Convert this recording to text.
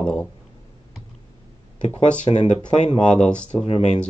The question in the plane model still remains